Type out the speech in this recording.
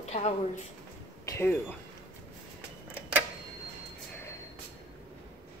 Towers 2.